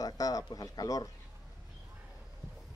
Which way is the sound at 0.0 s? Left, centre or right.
Left.